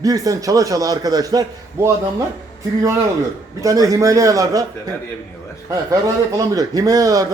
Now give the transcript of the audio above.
Bir sen çala çala arkadaşlar bu adamlar trilyoner oluyor. Bir tane Himalayalarda Ferrari'ye biniyorlar. He, Ferrari falan biliyor. Himalayalarda.